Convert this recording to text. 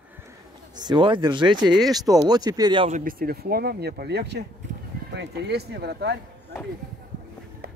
Все, держите. И что? Вот теперь я уже без телефона, мне полегче, поинтереснее, вратарь на месте.